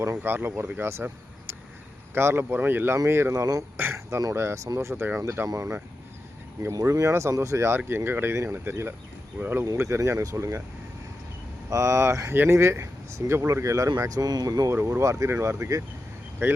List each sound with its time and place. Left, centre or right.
0.2 s speech: right
2.1 s speech: right
3.8 s a sound: right
4.2 s speech: right
5.5 s speech: right
6.8 s speech: right
9.6 s speech: right
11.7 s speech: right
14.7 s speech: right